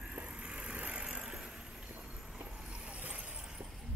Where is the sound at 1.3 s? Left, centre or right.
Centre.